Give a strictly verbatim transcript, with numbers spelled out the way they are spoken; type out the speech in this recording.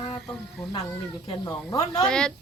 ต้องผู้นั่งนี่อยู่แค่หนองนอนนอน เจ็ด.